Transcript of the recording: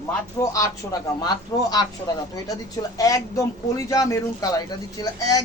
মাত্র 800 টাকা, মাত্র 800 টাকা। তো এটা দিচ্ছিল একদম কলিজা মেরুন কালার, এটা দিচ্ছিল।